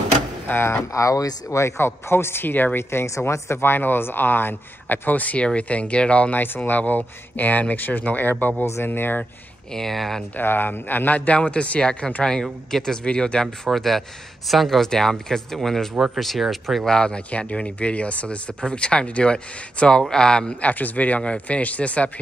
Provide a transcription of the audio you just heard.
I always, what I call post heat everything. So once the vinyl is on, I post heat everything, get it all nice and level, and make sure there's no air bubbles in there. And I'm not done with this yet because I'm trying to get this video done before the sun goes down, because when there's workers here, it's pretty loud and I can't do any videos. So this is the perfect time to do it. So after this video, I'm going to finish this up.